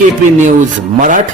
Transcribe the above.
KP news Marathi.